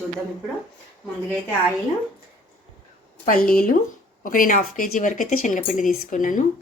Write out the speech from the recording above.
చూద్దాం. ఇప్పుడు ముందుగా అయితే ఆయిల్, పల్లీలు, నేను హాఫ్ కేజీ వరకు అయితే శనగపిండి తీసుకున్నాను.